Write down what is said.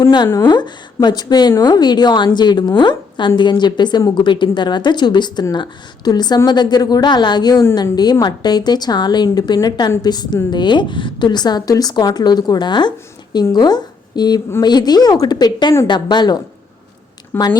అనుకున్నాను, మర్చిపోయాను video on చేయడము, అందుకని చెప్పేసి ముగ్గు పెట్టిన తర్వాత చూపిస్తున్నా. తులసమ్మ దగ్గర కూడా అలాగే ఉందండి, మట్టి అయితే చాలా ఎండిపోయినట్టు అనిపిస్తుంది. తులసి కోటలోది కూడా. ఇంగో ఇది ఒకటి పెట్టాను డబ్బాలో, మనీ.